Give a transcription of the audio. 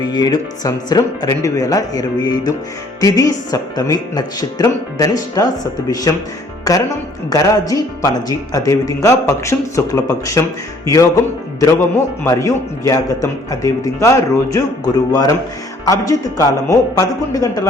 7 సంవత్సరం 2025. తిథి సప్తమి, నక్షత్రం ధనిష్ట శతభిషం, కరణం గరాజీ పనజి, అదేవిధంగా పక్షం శుక్లపక్షం, యోగం ధ్రువము మరియు వ్యాగతం, అదేవిధంగా రోజు గురువారం. అభిజిత్ కాలము 11 గంటల.